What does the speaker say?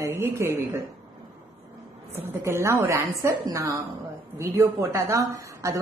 நிறைய கேள்விகள். ஸோ அதுக்கெல்லாம் ஒரு ஆன்சர் நான் வீடியோ போட்டாதான் அது.